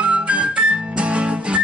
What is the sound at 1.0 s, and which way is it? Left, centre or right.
Music, right.